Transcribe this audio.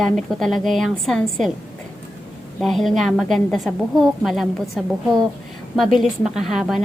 Gamit ko talaga yung Sunsilk. Dahil nga maganda sa buhok, malambot sa buhok, mabilis makahaba.